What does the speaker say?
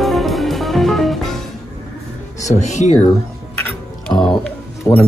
So here, what I'm